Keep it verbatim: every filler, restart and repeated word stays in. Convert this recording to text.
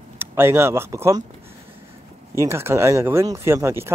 Einer was bekommen. Jeden Tag kann einer gewinnen, vierundzwanzig K.